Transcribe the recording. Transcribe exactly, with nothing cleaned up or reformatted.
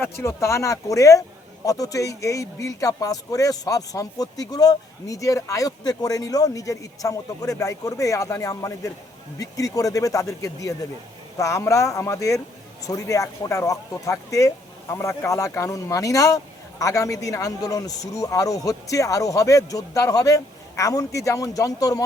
ছিল তা না করে অথচ এই এই বিলটা পাস করে সব সম্পত্তিগুলো নিজের আয়ত্তে করে নিল, নিজের ইচ্ছা মতো করে ব্যয় করবে, এই আদানি আম্বানিদের বিক্রি করে দেবে, তাদেরকে দিয়ে দেবে। তো আমরা আমাদের শরীরে এক ফোঁটা রক্ত থাকতে আমরা কালা কানুন মানি না। আগামী দিন আন্দোলন শুরু আরও হচ্ছে, আরও হবে, জোরদার হবে। এমনকি যেমন যন্তর।